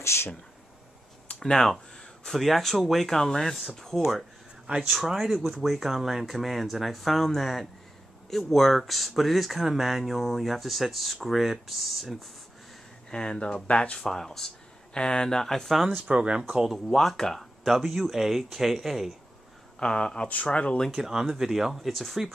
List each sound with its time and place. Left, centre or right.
0.0 s speech: left
1.4 s speech: centre
13.1 s speech: centre
13.9 s speech: centre
16.1 s speech: right
16.8 s speech: centre
19.8 s speech: centre
20.9 s speech: centre